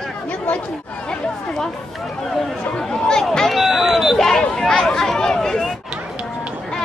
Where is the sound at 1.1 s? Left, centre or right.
Centre.